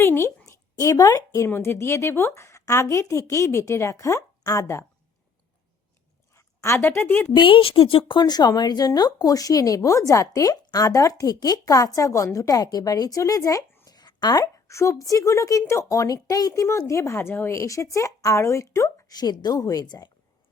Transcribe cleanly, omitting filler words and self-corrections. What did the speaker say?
এবার এর মধ্যে দিয়ে দেব আগে থেকেই বেটে রাখা আদা। আদাটা দিয়ে বেশ কিছুক্ষণ সময়ের জন্য কষিয়ে নেব, যাতে আদার থেকে কাঁচা গন্ধটা একেবারেই চলে যায়। আর সবজিগুলো কিন্তু অনেকটা ইতিমধ্যে ভাজা হয়ে এসেছে, আরও একটু সেদ্ধও হয়ে যায়।